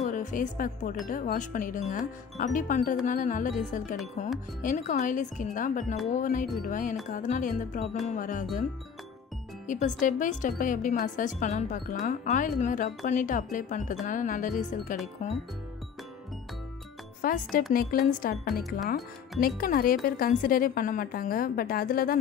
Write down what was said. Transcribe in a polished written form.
ஒரு face pack போட்டுட்டு wash பண்ணிவிடுங்க. அப்படி பண்ணுறதுனால நல்ல ரிசல்ட் கிடைக்கும். எனக்கு ஆயிலி ஸ்கின் தான், பட் நான் ஓவர் நைட் விடுவேன். எனக்கு அதனால் எந்த ப்ராப்ளமும் வராது. இப்போ ஸ்டெப் பை ஸ்டெப்பாக எப்படி மசாஜ் பண்ணலான்னு பார்க்கலாம். ஆயில் இந்த மாதிரி ரப் பண்ணிவிட்டு அப்ளை பண்ணுறதுனால நல்ல ரிசல்ட் கிடைக்கும். ஃபர்ஸ்ட் ஸ்டெப் நெக்லேருந்து ஸ்டார்ட் பண்ணிக்கலாம். நெக்கை நிறைய பேர் கன்சிடரே பண்ண மாட்டாங்க, பட் அதில் தான்.